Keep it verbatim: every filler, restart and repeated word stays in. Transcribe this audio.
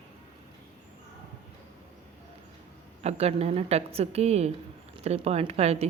అక్కడ నేను టక్స్కి three point five.